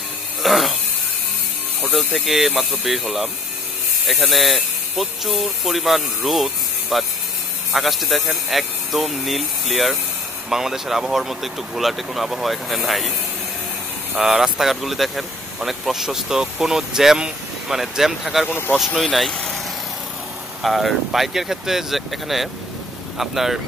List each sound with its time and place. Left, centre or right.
0.4 s a sound: centre
1.8 s speech: centre
14.1 s speech: centre
20.6 s speech: centre